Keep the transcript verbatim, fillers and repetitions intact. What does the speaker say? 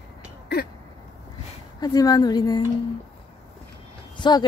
하지만 우리는 수학을.